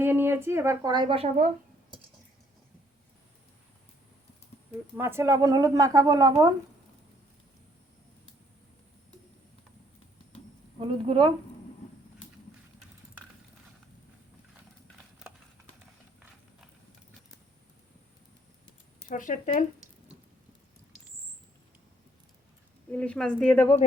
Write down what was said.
দিয়ে নিয়েছি, এবার কড়াই বসাবো। মাছে লবণ হলুদ মাখাবো, লবণ হলুদ গুঁড়ো, সর্ষের তেল, ইলিশ মাছ দিয়ে দেবো।